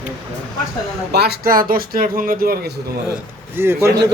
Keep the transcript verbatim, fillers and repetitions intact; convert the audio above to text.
পাঁচটা দশটা ঠোঙ্গা দিবার গেছে তোমার। করিম।